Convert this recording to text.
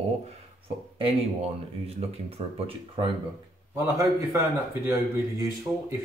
For anyone who's looking for a budget Chromebook. Well, I hope you found that video really useful. If